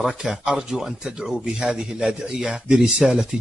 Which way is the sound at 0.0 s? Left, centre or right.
Centre.